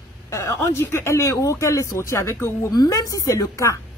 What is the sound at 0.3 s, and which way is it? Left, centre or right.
Speech, left.